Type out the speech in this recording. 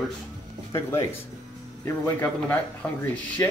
Pickled eggs. You ever wake up in the night hungry as shit?